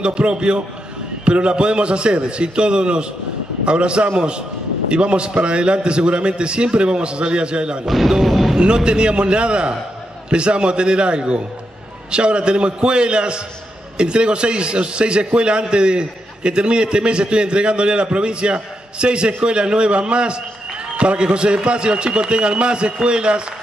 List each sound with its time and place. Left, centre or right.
0.0 s a man's voice: right
7.8 s speech: centre
8.5 s a man's voice: right